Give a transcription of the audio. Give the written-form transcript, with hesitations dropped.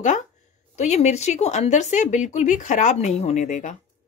तो ये मिर्ची को अंदर से बिल्कुल भी खराब नहीं होने देगा।